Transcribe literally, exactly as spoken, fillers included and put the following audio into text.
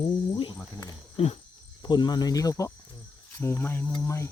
ย มาที่นี่ พ่นมาหน่อยเดียวเพราะ หมูไหมหมูไหม